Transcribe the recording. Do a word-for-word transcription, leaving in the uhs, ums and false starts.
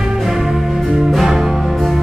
(no speech)